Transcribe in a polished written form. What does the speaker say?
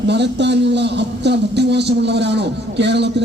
നടത്താനുള്ള അത്ര ബുദ്ധിമോശമുള്ളവരാണോ കേരളത്തിലെ?